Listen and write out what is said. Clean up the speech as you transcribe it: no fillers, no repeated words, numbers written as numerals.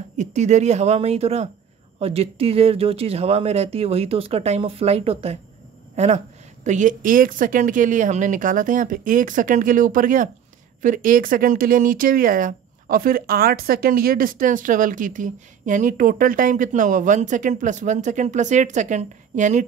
इतनी देर ये हवा में ही तो रहा, और जितनी देर जो चीज़ हवा में रहती है वही तो उसका time of flight होता है, है ना। तो ये 1 सेकंड के लिए हमने निकाला था, यहाँ पे 1 सेकंड के लिए ऊपर गया, फिर 1 सेकंड के लिए नीचे भी आया, और फिर 8 सेकंड ये डिस्टेंस ट्रेवल की थी, यानी टोटल टाइम कितना हुआ, 1 second plus 1 second plus 8 second, यानी।